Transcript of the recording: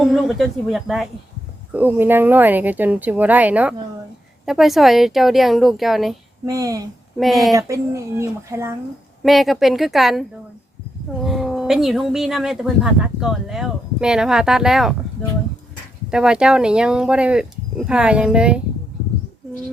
อุ้มลูกก็จนสิบ่อยากได้ คืออุ้มมีนางน้อยนี่ก็จนสิบ่ได้เนาะ เลย แล้วไปซอยเจ้าเลี้ยงลูกเจ้านี่ แม่ แม่ แม่ก็เป็นนิ้วมาไข่ลัง แม่ก็เป็นคือกัน โดย โอ้ เป็นอยู่ทงบี้นะแม่แต่เพิ่นผ่าตัดก่อนแล้ว แม่น่ะผ่าตัดแล้ว โดย แต่ว่าเจ้านี่ยังบ่ได้ผ่าหยังเลย